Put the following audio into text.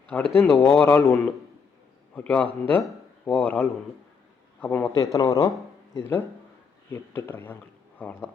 அடுத்து இந்த ஓவரால் ஒன்று. ஓகேவா? இந்த ஓவரால் ஒன்று. அப்போ மொத்தம் எத்தனை வரும் இதில்? 8 ட்ரையாங்கிள். அவ்வளோதான்.